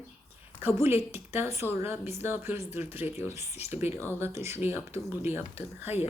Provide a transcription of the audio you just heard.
Kabul ettikten sonra biz ne yapıyoruz? Dırdır ediyoruz. İşte beni aldattın, şunu yaptın, bunu yaptın. Hayır.